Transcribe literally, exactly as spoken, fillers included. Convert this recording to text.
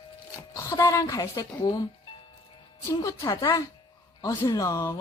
커다란 갈색 곰. 친구 찾아 어슬렁.